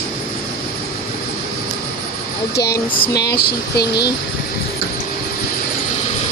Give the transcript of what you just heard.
Again, smashy thingy.